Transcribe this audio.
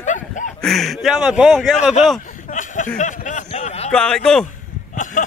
Get my ball, get my ball. Go, Alec, go.